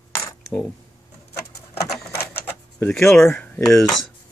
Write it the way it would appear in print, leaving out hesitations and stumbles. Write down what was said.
Oh. But the killer is